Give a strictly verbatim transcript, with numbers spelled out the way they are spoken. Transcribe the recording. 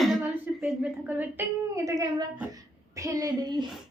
মানুষের পেট ব্যথা করবে, টিং, এটাকে আমরা ফেলে দিই।